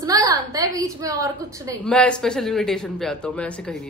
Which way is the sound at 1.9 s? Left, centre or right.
Centre.